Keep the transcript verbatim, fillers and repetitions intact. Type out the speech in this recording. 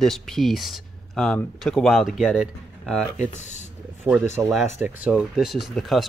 This piece um, took a while to get it. Uh, it's for this elastic. So this is the custom.